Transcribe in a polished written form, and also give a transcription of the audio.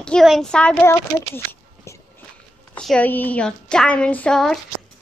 You inside real quick to show you your diamond sword.